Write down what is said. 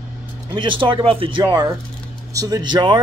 Let me just talk about the jar. So the jar